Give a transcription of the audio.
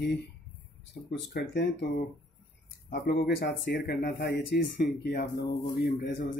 ही सब कुछ करते हैं। तो आप लोगों के साथ शेयर करना था ये चीज़ कि आप लोगों को भी इम्प्रेस हो।